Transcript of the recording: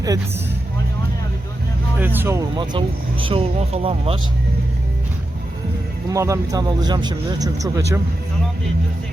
Et şavurma, tavuk şavurma falan var. Bunlardan bir tane alacağım şimdi çünkü çok açım.